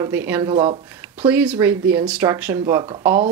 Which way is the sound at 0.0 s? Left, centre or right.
Centre.